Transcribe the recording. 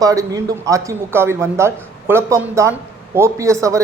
மீண்டும் அதிமுகவில் வந்தால் குழப்பம் தான். ஓபிஎஸ்.